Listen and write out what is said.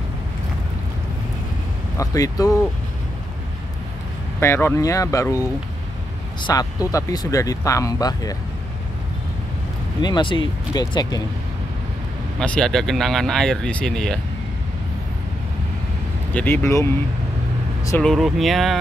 Waktu itu peronnya baru satu tapi sudah ditambah ya. Ini masih becek ini. Masih ada genangan air di sini ya. Jadi belum seluruhnya.